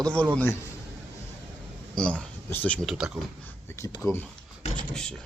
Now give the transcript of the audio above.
Zadowolony. No, jesteśmy tu taką ekipką. Oczywiście.